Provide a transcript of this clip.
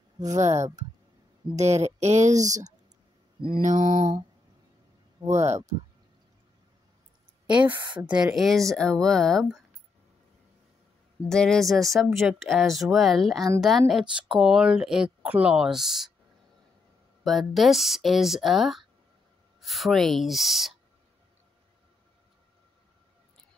verb. There is no verb. If there is a verb, there is a subject as well, and then it's called a clause. But this is a phrase.